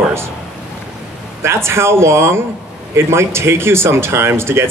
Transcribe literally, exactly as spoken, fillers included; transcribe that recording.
That's how long it might take you sometimes to get